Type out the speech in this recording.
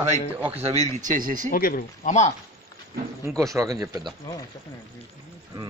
Right, ఒకసారి వీరికి ఇచ్చేసేసి. Okay ప్రభు. అమ్మా ఇంకో శ్లోకం చెప్పేద్దాం. చెప్పండి.